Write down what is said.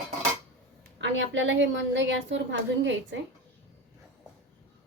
आणि आपल्याला हे मंद गॅसवर भाजून घ्यायचं आहे.